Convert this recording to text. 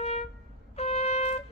(no speech)